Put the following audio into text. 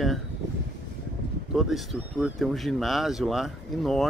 Toda a estrutura, tem um ginásio lá enorme.